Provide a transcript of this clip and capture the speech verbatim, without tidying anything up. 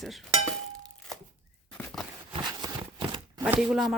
বাটিগুলো আমার।